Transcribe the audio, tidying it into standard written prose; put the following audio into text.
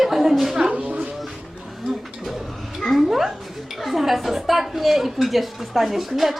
Baloniki? Mhm. Zaraz ostatnie i pójdziesz, dostaniesz mleczko.